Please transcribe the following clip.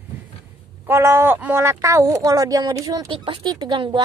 Kalau Mola tahu kalau dia mau disuntik pasti tegang banget.